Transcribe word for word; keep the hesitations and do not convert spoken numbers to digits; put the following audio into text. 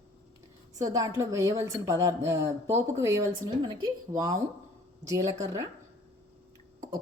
So దాంట్లో వేయవలసిన పదార్థ పోపుకు వేయవలసినవి మనకి వాము, జీలకర్ర.